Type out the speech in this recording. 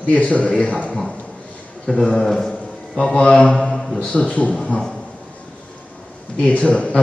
列册的也好哈，这个包括有四处嘛哈，列册。